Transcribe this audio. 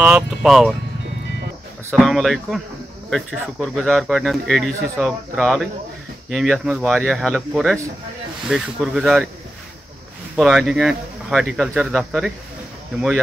آب تہٕ پاور۔ السلام علیکم۔ أسۍ چھِ شُکُر گُزار گۄڈٕنٮ۪تھ ADC صٲب ترٛالٕے، ییٚمۍ یَتھ منٛز واریاہ ہیٚلٕپ کوٚر اَسہِ۔ بیٚیہِ شُکُر گُزار planning and horticulture دفترٕکۍ، یِمو۔